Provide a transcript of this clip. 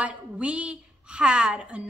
But we had